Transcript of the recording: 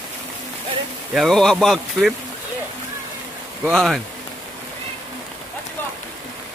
You go a backflip? Go on.